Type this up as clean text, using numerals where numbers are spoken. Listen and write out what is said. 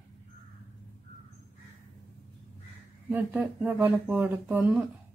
എന്നിട്ട് ഇതേപോലെ പൂവെടുത്തൊന്ന്.